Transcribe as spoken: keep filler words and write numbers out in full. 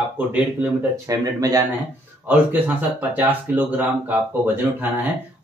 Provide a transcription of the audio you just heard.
आपको डेढ़ किलोमीटर छह मिनट में जाना है और उसके साथ साथ पचास किलोग्राम का आपको वजन उठाना है।